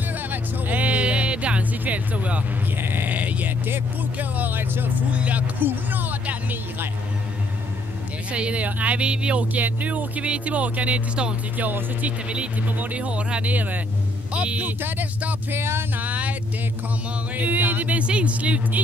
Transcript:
Det var rätt så roligt. Dans ikväll tror jag. Ja, ja, det brukar vara rätt så fulla kunder där nere. Du säger det ja. Nej, vi åker igen. Nu åker vi tillbaka ner till stan tycker jag. Och så tittar vi lite på vad de har här nere. Och nu tar det stopp här. Nej, det kommer Nu är det bensinslut.